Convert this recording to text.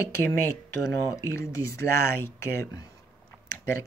Che mettono il dislike.